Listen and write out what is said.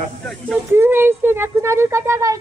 で、急変して亡くなる方がい